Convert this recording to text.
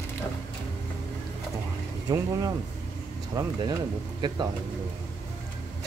와, 이 정도면 잘하면 내년에 뭐 받겠다. 이 정도면.